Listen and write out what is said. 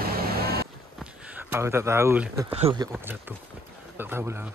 Aku tak tahu lah. Ya Allah, jatuh. Tak tahulah.